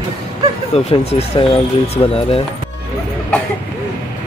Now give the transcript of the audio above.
तो friends Instagram reels बना रहे हैं।